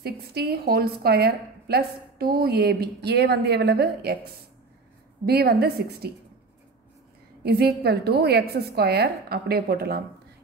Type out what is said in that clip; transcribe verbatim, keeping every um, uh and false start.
Sixty whole square plus two ab. A வந்து எவ்வளவு? X, B வந்து sixty is equal to x square அப்படியே போட்டலாம்.